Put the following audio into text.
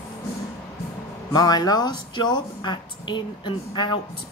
My last job at In-N-Out.